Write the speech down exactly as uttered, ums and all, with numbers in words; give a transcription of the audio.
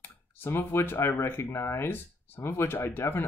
some of which I recognize, some of which I definitely